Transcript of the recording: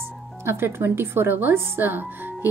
After 24 hours,